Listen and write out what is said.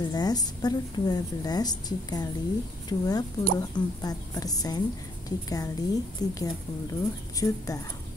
11/12 dikali 24% dikali 30 juta.